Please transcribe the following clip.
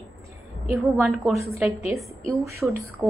If you want courses like this, you should score.